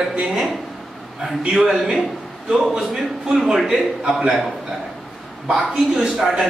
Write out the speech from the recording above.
करते हैं DOL में तो उसमें full voltage apply होता है। बाकी जो स्टार्टर